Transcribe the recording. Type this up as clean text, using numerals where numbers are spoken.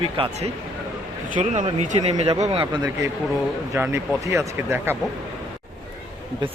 কাছে। চলুন আমরা নিচে নেমে যাব এবং আপনাদেরকে পুরো জার্নি পথেই আজকে দেখাবো।